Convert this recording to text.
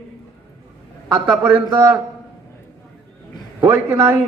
आतापर्यंत होय की नाही?